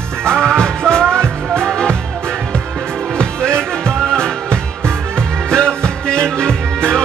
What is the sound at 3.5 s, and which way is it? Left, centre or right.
Music, centre.